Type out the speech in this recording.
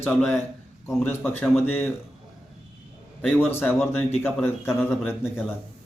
चालू आहे. काँग्रेस पक्षामध्ये रविवार साहेबावर त्यांनी टीका करण्याचा प्रयत्न केला.